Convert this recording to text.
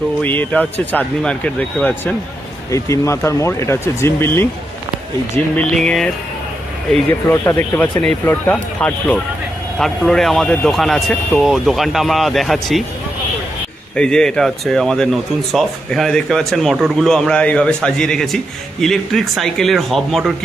তো এটা হচ্ছে চাঁদনি মার্কেট, দেখতে পাচ্ছেন এই তিন মাথার মোড়। এটা হচ্ছে জিম বিল্ডিং। এই জিম বিল্ডিংয়ের এই যে ফ্লোরটা দেখতে পাচ্ছেন, এই ফ্লোরটা third floor. Third ফ্লোরে আমাদের দোকান আছে। তো দোকানটা আমরা দেখাচ্ছি। এই যে এটা হচ্ছে আমাদের নতুন শপ। এখানে দেখতে পাচ্ছেন মোটরগুলো আমরা এইভাবে সাজিয়ে রেখেছি। ইলেকট্রিক সাইকেলের হব মোটর।